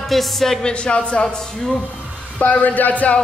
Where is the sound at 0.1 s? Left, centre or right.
Centre.